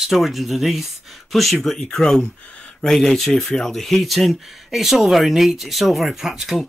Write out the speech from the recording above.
Storage underneath, plus you've got your chrome radiator for your Alde heating. It's all very neat, it's all very practical.